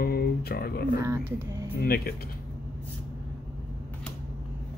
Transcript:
Charizard. Not today. Nickit.